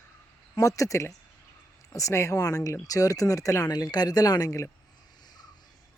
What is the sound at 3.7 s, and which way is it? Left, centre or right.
Speech, left.